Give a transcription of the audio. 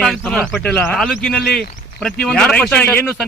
ಸಂಬಂಧಪಟ್ಟಿಲ್ಲ. ತಾಲೂಕಿನಲ್ಲಿ ಪ್ರತಿಯೊಂದು ರೈತ ಏನು.